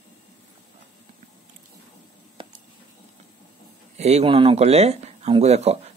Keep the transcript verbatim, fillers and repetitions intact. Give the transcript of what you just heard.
ଏଇ ଗୁଣନ କଲେ ଆମକୁ ଦେଖ।